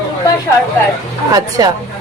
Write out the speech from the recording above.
রূপা সরকার। আচ্ছা।